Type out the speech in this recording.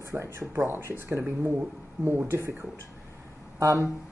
Influential branch, it's going to be more difficult.